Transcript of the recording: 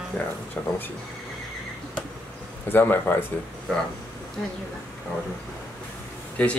这样小东西，还是要买回来吃，对吧？那你去买。然后就。杰西。